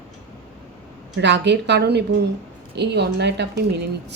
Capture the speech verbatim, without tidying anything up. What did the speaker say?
রাগের কারণ এবং এই অন্যায়টা আপনি মেনে নিচ্ছেন।